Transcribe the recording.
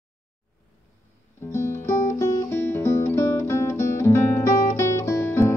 (no speech)